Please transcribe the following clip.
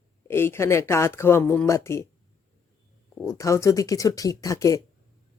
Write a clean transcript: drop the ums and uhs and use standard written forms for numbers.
এইখানে একটা আধ খাওয়া মোমবাতি। কোথাও যদি কিছু ঠিক থাকে।